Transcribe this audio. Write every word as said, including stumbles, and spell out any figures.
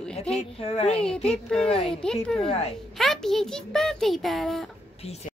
Hip hip hooray, hip hip hooray, hip hip hooray. Happy eighteenth birthday, Bella. Peace.